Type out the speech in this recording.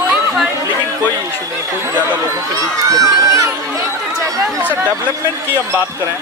लेकिन कोई इशू नहीं, कोई ज़्यादा लोगों के बीच। सर डेवलपमेंट की हम बात करें।